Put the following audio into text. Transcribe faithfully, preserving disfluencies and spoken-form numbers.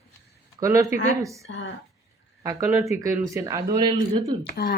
કલરથી કર્યું છે? હા. આ કલરથી કર્યું છે ને આ દોરેલું જ હતું ને? હા.